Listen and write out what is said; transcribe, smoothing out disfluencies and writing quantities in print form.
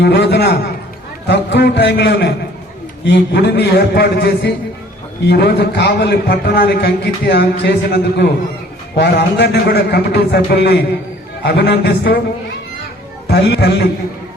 ఈ రోజున తక్కువ టైంలోనే ఈ గుడిని ఏర్పాటు చేసి ఈ రోజు కావలి పట్టణానికి అంకితం చేసినందుకు వారందరినీ కూడా కమిటీ సభ్యుల్ని అభినందిస్తూ, తల్లి.